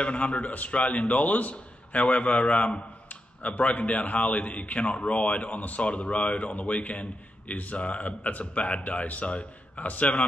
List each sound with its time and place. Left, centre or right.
0.0 s a man's voice: left
1.5 s a man's voice: left